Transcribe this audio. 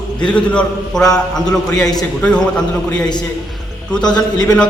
দীৰ্ঘদিনৰ পৰা আন্দোলন কৰি আহিছে, গোটেই অসমত আন্দোলন কৰি আহিছে। 2011ত।